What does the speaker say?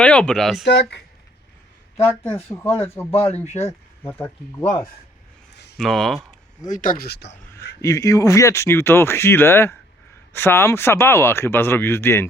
Krajobraz. I tak ten sucholec obalił się na taki głaz. No. No i tak zostało. I uwiecznił tą chwilę. Sam Sabała chyba zrobił zdjęcie.